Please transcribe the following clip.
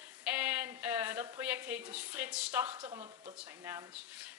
En dat project heet dus Frits Starter, omdat dat zijn naam is.